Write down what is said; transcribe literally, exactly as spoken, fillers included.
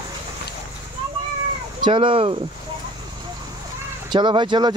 चलो चलो भाई चलो।